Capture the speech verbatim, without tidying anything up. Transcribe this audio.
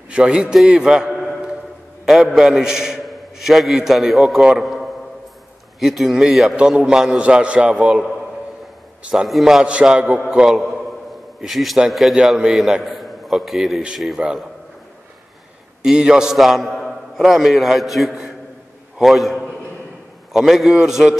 És a hit éve ebben is segíteni akar hitünk mélyebb tanulmányozásával, aztán imádságokkal és Isten kegyelmének a kérésével. Így aztán remélhetjük, hogy a megőrzött